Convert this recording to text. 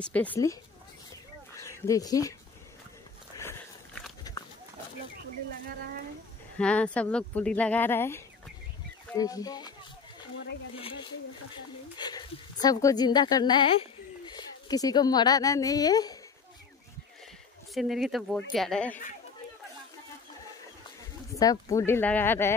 Specially. देखिए, पुली लगा रहा है। हाँ, सब लोग पुली लगा रहा है। देखिए, सबको जिंदा करना है, किसी को मराना नहीं है। सीनरी तो बहुत प्यारा है, सब पुली लगा रहा है।